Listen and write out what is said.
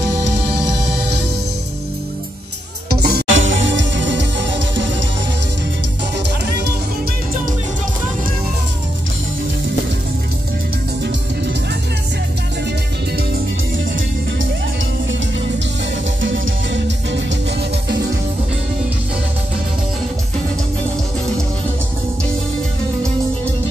(no speech)